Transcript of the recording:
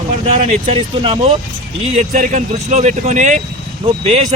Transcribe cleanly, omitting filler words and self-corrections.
ఖబర్దారని హెచ్చరిస్తున్నాము. ఈ హెచ్చరికను దృష్టిలో పెట్టుకుని నువ్వు.